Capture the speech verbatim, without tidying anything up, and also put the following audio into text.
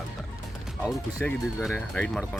ಅಂತ. ಅವರು ಖುಷಿಯಾಗಿದ್ದಿದ್ದಾರೆ ರೈಡ್ ಮಾಡ್ಕೊಂಡು.